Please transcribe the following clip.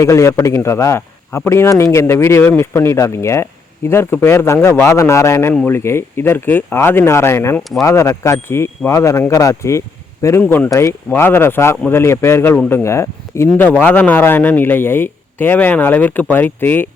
ஏற்படுகின்றதா? அப்படின்னா நீங்கள் இந்த வீடியோவை மிஸ் பண்ணிடாதீங்க. இதற்கு பெயர் தாங்க வாத நாராயணன் மூலிகை. இதற்கு ஆதிநாராயணன், வாத ரக்காட்சி, வாத ரங்கராட்சி, பெருங்கொன்றை, வாதரசா முதலிய பெயர்கள் உண்டுங்க. இந்த வாதநாராயணன் இலையை தேவையான அளவிற்கு பறித்து